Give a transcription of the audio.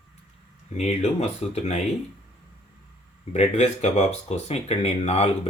నీళ్లు మసులుతున్నాయి. Bread veg kebabs కోసం ఇక్కడ నేను 4.